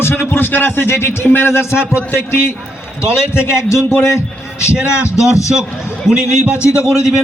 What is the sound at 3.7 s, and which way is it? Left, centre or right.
Speech, left.